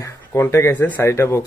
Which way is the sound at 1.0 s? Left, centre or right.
Left.